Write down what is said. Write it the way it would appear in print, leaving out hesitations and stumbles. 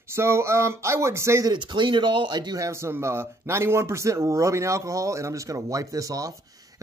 So I wouldn't say that it's clean at all. I do have some 91% rubbing alcohol, and I'm just going to wipe this off.